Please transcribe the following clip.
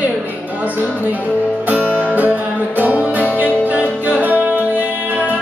Clearly wasn't me. But I'm gonna get that girl, yeah.